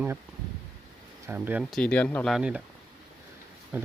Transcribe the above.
ครับ 3 เดือน 4 เดือนราวๆนี่แหละ